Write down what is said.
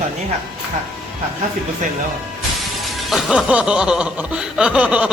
ตอนนี้หัก 50% แล้วอะ